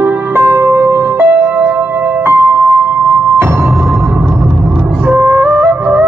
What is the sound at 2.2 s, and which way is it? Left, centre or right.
Music, right.